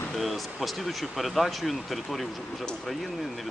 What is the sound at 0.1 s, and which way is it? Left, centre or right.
Speech, centre.